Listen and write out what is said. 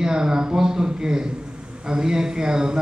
Al apóstol que habría que adornar.